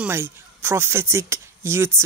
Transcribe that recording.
My prophetic YouTube.